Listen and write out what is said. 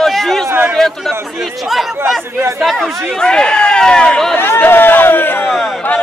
Ecologismo dentro da política está fugindo. Nós estamos aqui para